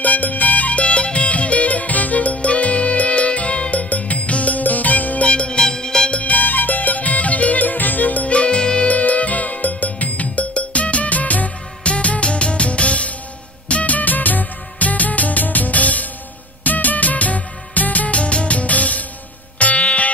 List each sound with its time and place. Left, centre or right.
0.0 s music: left
5.3 s music: left
6.1 s music: left
8.3 s music: left
8.8 s music: left